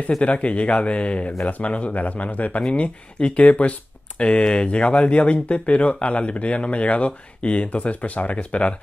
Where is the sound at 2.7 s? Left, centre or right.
Left.